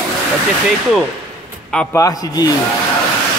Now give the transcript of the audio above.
Vai ter feito a parte de